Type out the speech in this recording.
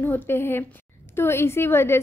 होते हैं। तो इसी वजह।